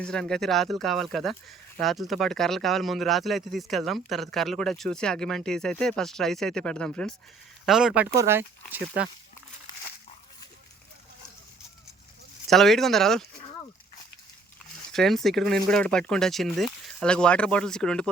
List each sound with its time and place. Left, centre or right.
0.0 s speech: centre
12.5 s speech: centre
14.9 s speech: centre